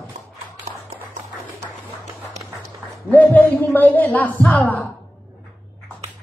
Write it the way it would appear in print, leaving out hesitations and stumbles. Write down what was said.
Ne'ebé imi mai ne'e la sala.